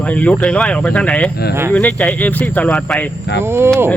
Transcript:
ให้หลุดลอยๆออกไปทางไหน เออ ให้อยู่ในใจ FC ตลอดไป ครับ โอ้